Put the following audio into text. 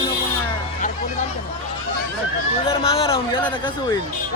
तू जर मागा राहून गेला तर कसं होईल?